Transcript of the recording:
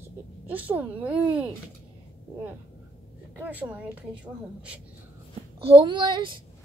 You're so mean. Yeah. Give us some money, please. We're homeless. Homeless?